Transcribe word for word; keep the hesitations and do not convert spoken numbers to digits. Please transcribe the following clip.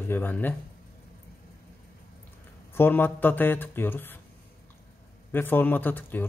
Bende. Format data'ya tıklıyoruz. Ve formata tıklıyoruz.